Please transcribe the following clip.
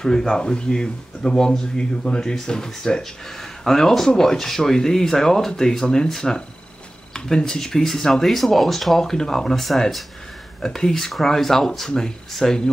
Through that with you, the ones of you who are going to do Simply Stitch. And I also wanted to show you these. I ordered these on the internet, vintage pieces. Now these are what I was talking about when I said a piece cries out to me saying, you